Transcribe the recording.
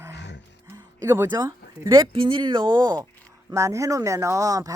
이거 뭐죠? 랩 비닐로만 해놓으면은.